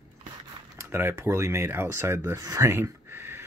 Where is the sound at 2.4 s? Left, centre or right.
Right.